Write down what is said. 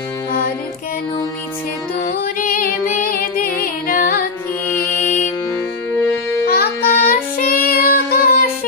আর কেন মিছে তোরে বেঁধে রাখি? আকাশে আকাশে।